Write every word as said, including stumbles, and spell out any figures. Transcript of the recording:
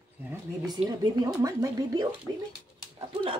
Sira, baby Sira, baby, oh man, my baby, oh, baby. Apo na.